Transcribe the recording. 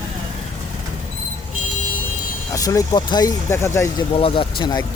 আসলে কথাই দেখা যায় যে বলা যাচ্ছে না।